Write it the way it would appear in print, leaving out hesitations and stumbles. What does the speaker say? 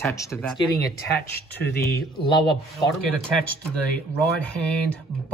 Attached to that. It's getting attached to the lower bottom. Get attached to the right hand.